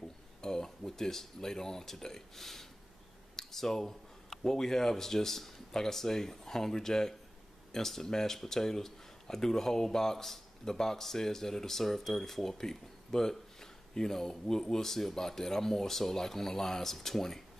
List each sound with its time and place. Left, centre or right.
0.4 s speech: centre
3.3 s a sound: centre
4.5 s speech: centre